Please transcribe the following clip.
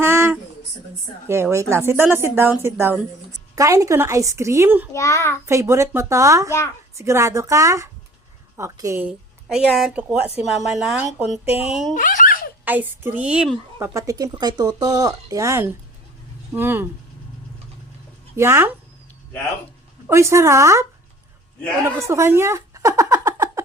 Ha? Okay, wait lang. Sit down na, sit down, sit down. Kain ko ng ice cream? Yeah. Favorite mo to? Yeah. Sigurado ka? Okay. Ayan, kukuha si mama ng kunting ice cream. Papatikim ko kay Toto. Ayan. Yum? Yum? Uy, sarap! Yeah. Ano nagustuhan niya?